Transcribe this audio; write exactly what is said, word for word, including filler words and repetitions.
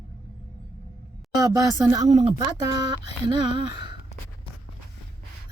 Basa na ang mga bata. Ayan na.